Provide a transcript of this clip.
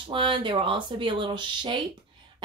Line. There will also be a little shape.